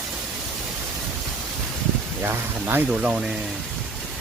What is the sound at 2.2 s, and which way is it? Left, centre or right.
Speech, right.